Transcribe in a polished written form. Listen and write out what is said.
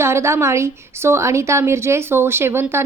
शारदा माळी, सौ अनिता मिरजे, सौ शेवंता.